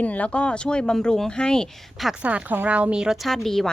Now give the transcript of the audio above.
แล้วก็ช่วยบำรุงให้ผักสลัดของเรามีรสชาติดีหวาน